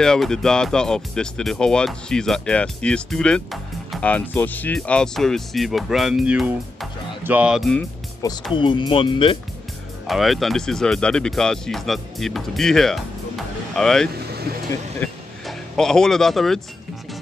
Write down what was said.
Here with the daughter of Destiny Howard. She's a ASA student, and so she also received a brand new Jordan for school Monday. All right, and this is her daddy because she's not able to be here. All right. How old is daughter, Rich?